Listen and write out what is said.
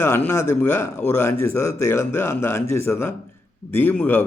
அதிமுக ஒரு 5% இழந்து அந்த 5% திமுக.